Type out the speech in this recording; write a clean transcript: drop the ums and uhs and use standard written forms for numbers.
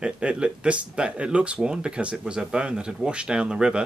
It looks worn because it was a bone that had washed down the river.